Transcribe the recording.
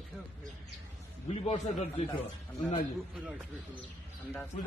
गुलि वर्ष दत जुइ थ्व अन्दाजी? अन्दाज।